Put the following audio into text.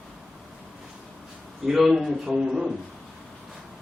이런 경우는.